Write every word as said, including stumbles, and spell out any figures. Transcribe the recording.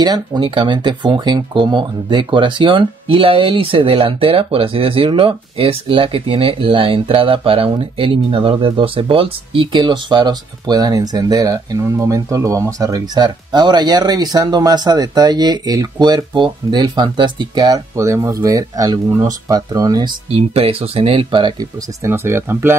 Únicamente fungen como decoración. Y la hélice delantera, por así decirlo, es la que tiene la entrada para un eliminador de doce volts y que los faros puedan encender. En un momento lo vamos a revisar. Ahora, ya revisando más a detalle el cuerpo del Fantasticar, podemos ver algunos patrones impresos en él para que pues este no se vea tan plano.